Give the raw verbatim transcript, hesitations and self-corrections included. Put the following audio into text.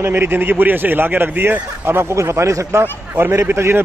ने मेरी जिंदगी पूरी ऐसे हिला के रख दी है और मैं आपको कुछ बता नहीं सकता। और मेरे पिताजी ने।